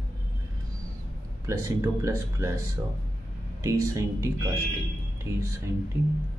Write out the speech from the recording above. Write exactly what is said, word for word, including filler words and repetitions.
Plus into plus plus, t sine t cos t, t sine t.